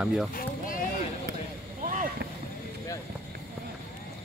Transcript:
Làm gì không?